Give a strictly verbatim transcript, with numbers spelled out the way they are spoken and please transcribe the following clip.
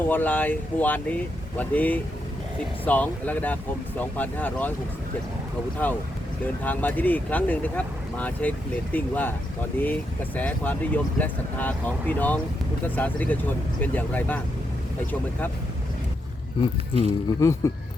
ออนไลน์เมื่อวานนี้วันนี้ สิบสอง กรกฎาคม สองพันห้าร้อยหกสิบเจ็ด พระพุทธเท่าเดินทางมาที่นี่อีกครั้งหนึ่งนะครับ มาเช็คเรตติ้งว่าตอนนี้กระแสความนิยมและศรัทธาของพี่น้องพุทธศาสนิกชนเป็นอย่างไรบ้าง ไปชมกันครับ